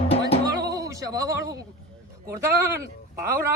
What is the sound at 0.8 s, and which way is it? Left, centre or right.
A man's voice, centre.